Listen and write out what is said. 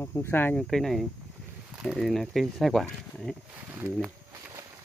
không sai, nhưng cây này là cây sai quả. Đấy, này.